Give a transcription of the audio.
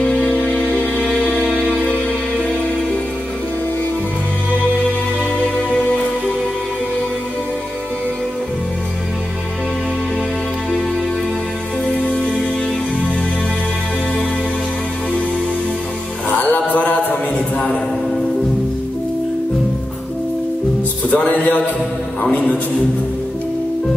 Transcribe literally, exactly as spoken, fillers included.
Alla parata militare sputò negli occhi a un innocente.